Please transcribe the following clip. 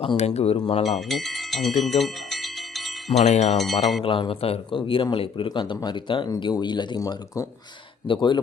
அங்கங்கே வெறும் மணலாகவும் அங்கங்கே மரங்களாக தான் இருக்கும். வீரமலை எப்படி இருக்கும் அந்த மாதிரி தான் இங்கேயும் வெயில் அதிகமாக இருக்கும். இந்த கோயிலை.